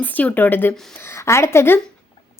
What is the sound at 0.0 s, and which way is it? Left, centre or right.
Speech, left.